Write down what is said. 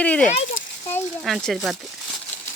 இரு இரு. ஆ சரி, பார்த்து.